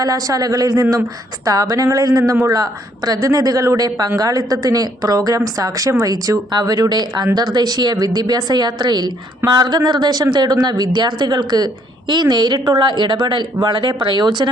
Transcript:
സർവകലാശാലകളിൽ നിന്നും സ്ഥാപനങ്ങളിൽ നിന്നുമുള്ള പ്രതിനിധികളുടെ പങ്കാളിത്തത്തിന് പ്രോഗ്രാം സാക്ഷ്യം വഹിച്ചു. അവരുടെ അന്തർദേശീയ വിദ്യാഭ്യാസ യാത്രയിൽ മാർഗനിർദ്ദേശം തേടുന്ന വിദ്യാർത്ഥികൾക്ക് ഈ നേരിട്ടുള്ള ഇടപെടൽ വളരെ.